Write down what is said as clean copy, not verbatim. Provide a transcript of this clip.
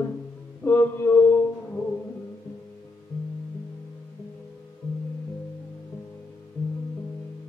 Of your home.